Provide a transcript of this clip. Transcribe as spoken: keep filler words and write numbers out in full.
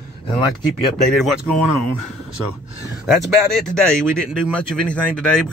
And I like to keep you updated of what's going on. So that's about it today. We didn't do much of anything today.